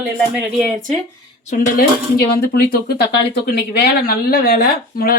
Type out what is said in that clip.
எல்லாமே ரெடி ஆயிடுச்சு. சுண்டல் இங்கே வந்து புளித்தொக்கு, தக்காளி தொக்கு. இன்றைக்கி வேலை நல்ல வேலை.